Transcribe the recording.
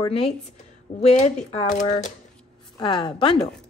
Coordinates with our bundle.